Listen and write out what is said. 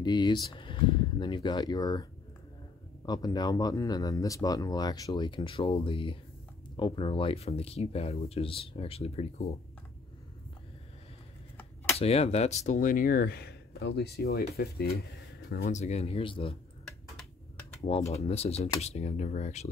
LEDs, and then you've got your up and down button, and then this button will actually control the opener light from the keypad, which is actually pretty cool. So yeah, that's the Linner LDC0850. And once again, here's the wall button. This is interesting. I've never actually